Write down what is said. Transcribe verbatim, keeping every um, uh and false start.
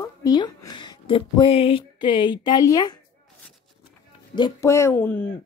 Mío. Después este Italia. Después un.